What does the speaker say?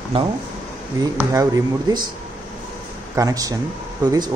Now we have removed this connection to this.